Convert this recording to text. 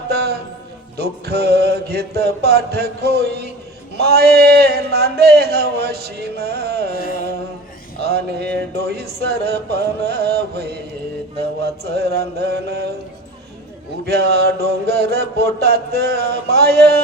दुःख घेत पाठ खोई माये नांदे हवशीन, आणि डोही सरपण वै तवाच रांधण. उभ्या डोंगर पोटात माय.